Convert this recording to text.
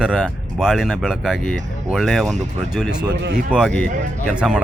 ಬಾಳಿನ ಬೆಳಕಾಗಿ, ಒಳ್ಳೆಯ ಒಂದು ಪ್ರಜ್ವಲಿಸುವ ದೀಪವಾಗಿ ಕೆಲಸ.